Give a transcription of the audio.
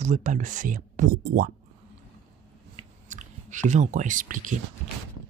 Pouvais pas le faire. Pourquoi? Je vais encore expliquer.